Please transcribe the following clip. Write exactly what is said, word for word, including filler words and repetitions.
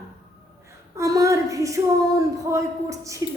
আমার ভীষণ ভয় করছিল।